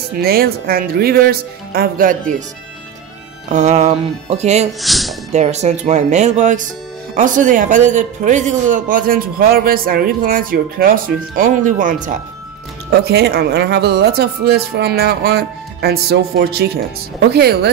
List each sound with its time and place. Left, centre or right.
0.2 s speech: right
3.4 s speech: right
4.8 s speech: centre
5.3 s speech: right